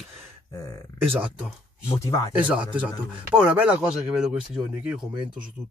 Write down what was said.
Esatto. Motivati. Esatto. Poi una bella cosa che vedo questi giorni, che io commento su tutti.